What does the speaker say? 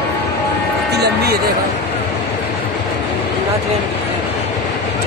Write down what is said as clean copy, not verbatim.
इतनी लंबी है देखो। ट्रेन।